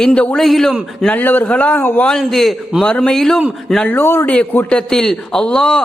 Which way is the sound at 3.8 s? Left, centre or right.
Left.